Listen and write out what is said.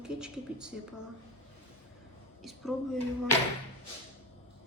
Мукички підсипала. І спробую його.